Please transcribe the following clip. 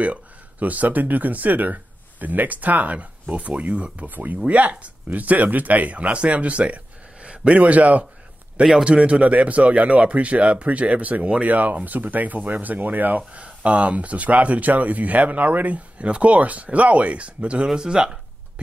So it's something to consider the next time before you react. I'm just saying. But anyways, y'all, thank y'all for tuning in to another episode. Y'all know I appreciate every single one of y'all. I'm super thankful for every single one of y'all. Subscribe to the channel if you haven't already. And of course, as always, Mental Healness is out.